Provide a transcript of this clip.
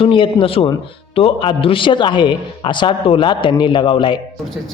येत नसून तो अदृश्यच आहे, असा टोला त्यांनी लगावलाय.